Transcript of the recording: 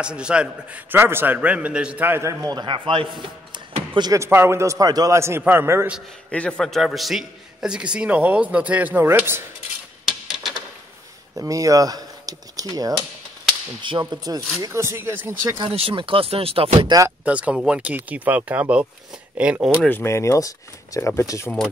Passenger side, driver's side rim, and there's a tire there, mold a half life. Of course, you got your power windows, power door locks, and your power mirrors. Here's your front driver's seat. As you can see, no holes, no tears, no rips. Let me get the key out and jump into this vehicle so you guys can check out the instrument cluster and stuff like that. It does come with one key, key fob combo, and owner's manuals. Check out pictures for more.